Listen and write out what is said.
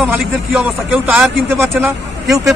মালিকদের কি অবস্থা, কেউ টায়ার কিনতে পারছে না, কেউ।